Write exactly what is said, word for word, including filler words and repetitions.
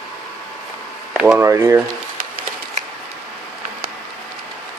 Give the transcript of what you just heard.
One right here.